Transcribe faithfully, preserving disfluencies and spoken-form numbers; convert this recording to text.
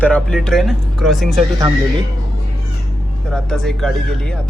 तर आपली ट्रेन क्रॉसिंगसाठी थांबलेली. तर आत्ताच एक गाडी गेली. आता.